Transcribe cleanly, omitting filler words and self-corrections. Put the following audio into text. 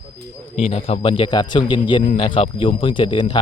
นี่นะครับบรรยากาศช่วงเย็นๆนะครับโยมเพิ่งจะเดินทาง